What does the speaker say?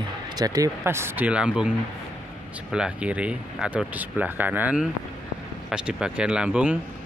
Jadi pas di lambung sebelah kiri atau di sebelah kanan, pas di bagian lambung.